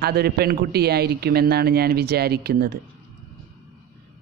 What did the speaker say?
അതൊരു പെൺകുട്ടിയായിരിക്കുമെന്നാണ് ഞാൻ വിചാരിക്കുന്നത്.